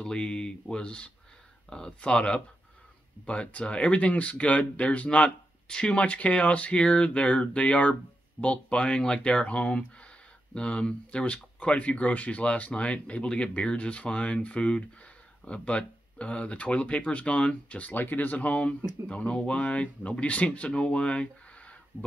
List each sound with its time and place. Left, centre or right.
0.0 s speech: centre
17.9 s speech: left
21.9 s speech: right